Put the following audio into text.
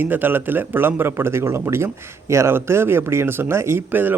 இந்த தளத்தில் விளம்பரப்படுத்திக் கொள்ள முடியும். யாராவது தேவை அப்படின்னு சொன்னால் இப்போ இதில்.